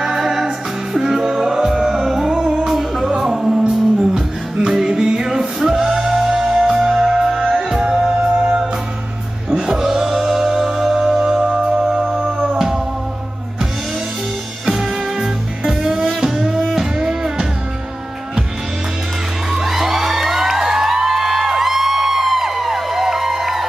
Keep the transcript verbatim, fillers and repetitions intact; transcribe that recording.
Flow, no, no. Maybe you'll fly home.